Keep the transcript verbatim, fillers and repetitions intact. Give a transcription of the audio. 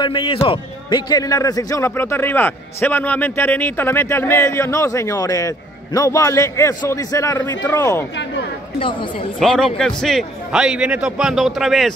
El mellizo. Miquel en la recepción, la pelota arriba. Se va nuevamente Arenita, la mete al medio. No, señores. No vale eso, dice el árbitro. Claro que sí. Ahí viene topando otra vez.